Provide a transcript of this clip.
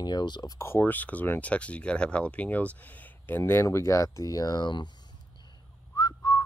Of course, because we're in Texas, you got to have jalapenos. And then we got the